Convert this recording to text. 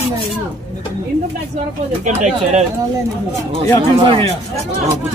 Income tax வரப்போகுது. Income tax வராது. ஐயா, மீன் பாருங்க ஐயா.